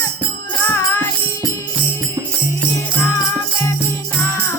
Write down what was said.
चतुराई, राम बिना।